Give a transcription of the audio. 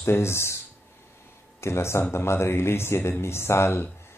Ustedes que la Santa Madre Iglesia del Misal.